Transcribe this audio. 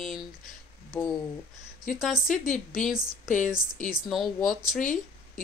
Bowl. You can see the beans paste is not watery.